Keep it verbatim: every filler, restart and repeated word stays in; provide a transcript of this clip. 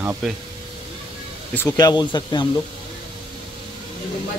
यहाँ पे इसको क्या बोल सकते हैं हम लोग?